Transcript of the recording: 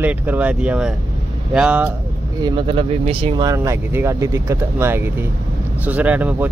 Late करवा दिया मैं, या ये मतलब मिसिंग मारने लगी थी गाड़ी, दिक्कत में आ गई थी। सुसराट में।